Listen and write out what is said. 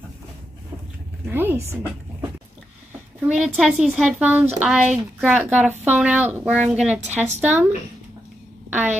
Nice. For me to test these headphones, I got a phone out where I'm going to test them. I